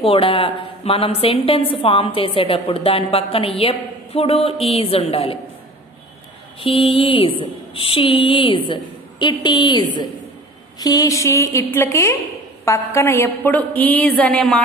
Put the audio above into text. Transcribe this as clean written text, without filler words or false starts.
కూడా మనం sentence form చేసేటప్పుడు దాని పక్కన ఎప్పుడూ ఈజ్ ఉండాలి. He is, she is, it is. He, she, ఇట్లకి పక్కన ఎప్పుడు ఈజ్ అనే మాట.